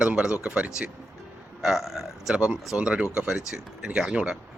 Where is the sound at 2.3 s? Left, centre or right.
Centre.